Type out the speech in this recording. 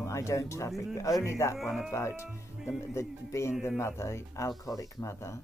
I don't have regret. Only that one about the being the mother, alcoholic mother.